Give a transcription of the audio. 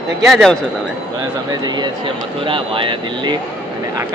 તો ક્યાં જાઓ છો તમે? બસ, અમે જઈએ છીએ મથુરા વાયા દિલ્હી અને.